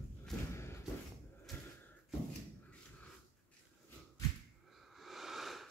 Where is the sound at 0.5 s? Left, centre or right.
Left.